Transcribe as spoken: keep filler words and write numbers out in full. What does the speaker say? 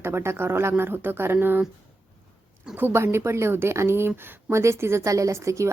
पटापटा करावं लागणार होतं, कारण खूप भांडी पडले होते आणि मध्येच तिचं चाललेलं असतं की.